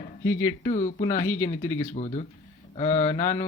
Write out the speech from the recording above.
ಹೀಗೆ ಇಟ್ಟು ಪುನಃ ಹೀಗೇನೆ ತಿರುಗಿಸ್ಬೋದು. ನಾನು.